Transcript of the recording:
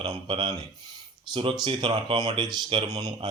પરંપરાને સુરક્ષિત રાખવા માટે જ કર્મનું.